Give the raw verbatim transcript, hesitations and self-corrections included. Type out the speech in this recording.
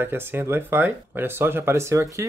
Aqui a senha do Wi-Fi. Olha só, já apareceu aqui.